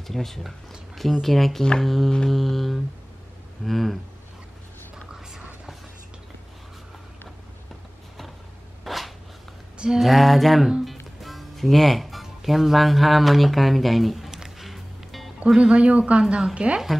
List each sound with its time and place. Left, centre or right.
0.1 s speech: centre
1.2 s a sound: centre
4.9 s whispering: centre
8.8 s a sound: centre
10.9 s speech: centre
14.3 s music: centre
14.7 s music: centre
15.4 s speech: right